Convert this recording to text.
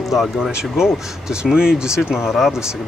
Да, говорящий голову. То есть мы действительно рады всегда.